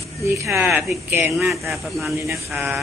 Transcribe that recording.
นี่ค่ะพริกแกงหน้าตาประมาณนี้นะคะ